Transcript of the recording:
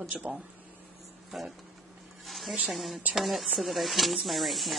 Legible. But actually I'm going to turn it so that I can use my right hand.